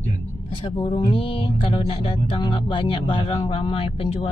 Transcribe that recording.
Pasar Borong ni kalau nak datang banyak barang, ramai penjual.